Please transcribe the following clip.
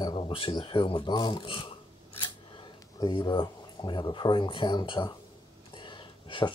Have obviously the film advance lever, we have a frame counter, shutter.